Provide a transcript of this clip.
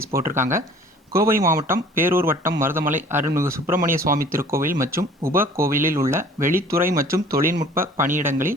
போட்டிருக்காங்க. கோவை மாவட்டம் பேரூர் வட்டம் மருதமலை அருள்மிகு சுப்பிரமணிய சுவாமி திருக்கோவில் மற்றும் உப கோவிலில் உள்ள வெளித்துறை மற்றும் தொழில்நுட்ப பணியிடங்களில்.